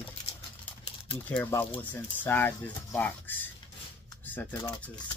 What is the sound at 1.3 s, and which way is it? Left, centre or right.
Speech, centre.